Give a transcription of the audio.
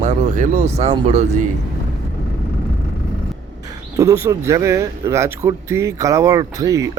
મારો હેલો સાંભળો જી. તો દોસ્તો, જ્યારે રાજકોટથી કાલાવાડ થઈ.